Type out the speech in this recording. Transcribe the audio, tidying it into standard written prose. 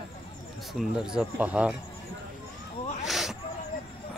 सुंदरसा पहाड़।